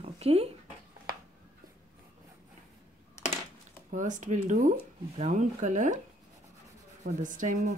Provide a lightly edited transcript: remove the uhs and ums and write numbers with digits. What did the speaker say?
Okay. First we'll do brown color for the stem.